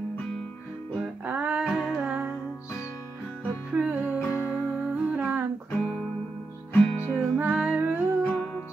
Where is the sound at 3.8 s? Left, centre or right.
Right.